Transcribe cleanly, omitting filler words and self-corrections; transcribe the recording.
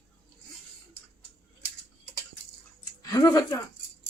Have a.